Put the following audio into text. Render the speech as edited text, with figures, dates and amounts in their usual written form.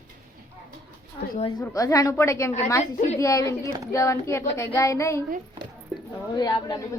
તો હજી થોડુંક અજાણું પડે, કેમ કે માસી સીધી આવીને ગીત ગાવાનું કે એટલે કઈ ગાય નહીં. તો હવે આપણે બધું.